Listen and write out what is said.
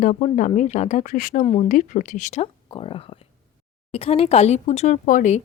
বৃন্দাবন নামে রাধাকৃষ্ণ মন্দির প্রতিষ্ঠা করা হয়। এখানে কালী পুজোর পরে।